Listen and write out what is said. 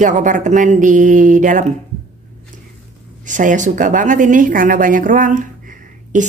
Kompartemen di dalam. Saya suka banget ini karena banyak ruang.